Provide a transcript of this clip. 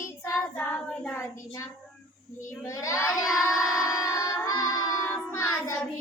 चा जावला दिना भीमराया माझा.